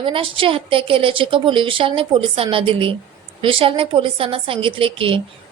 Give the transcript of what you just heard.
अविनाशची हत्या केल्याची कबुली विशालने पोलिसांना दिली. विशालने पोलिसांना सांगितले की.